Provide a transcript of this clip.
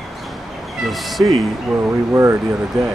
You'll see where we were the other day.